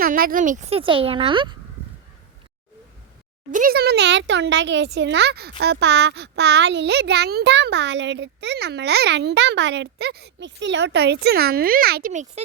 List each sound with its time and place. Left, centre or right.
0.0 s speech: right
3.5 s speech: right